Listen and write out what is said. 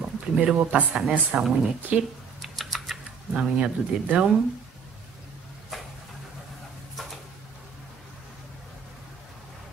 Bom, primeiro eu vou passar nessa unha aqui, na unha do dedão.